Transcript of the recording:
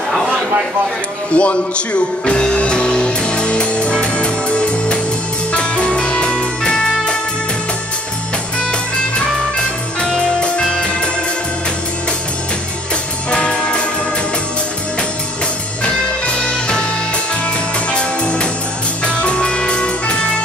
1, 2.